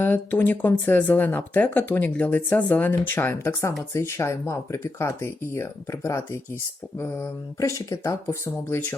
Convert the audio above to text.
Тоніком. Це зелена аптека, тонік для лиця з зеленим чаєм. Так само цей чай мав припікати і прибирати якісь прищики, так, по всьому обличчю.